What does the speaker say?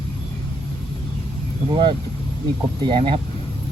รู้ว่ามีกบตัวใหญ่ไหมครับ